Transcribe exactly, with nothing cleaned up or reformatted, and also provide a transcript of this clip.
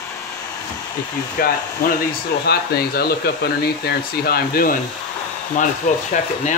If you've got one of these little hot things, I look up underneath there and see how I'm doing. Might as well check it now.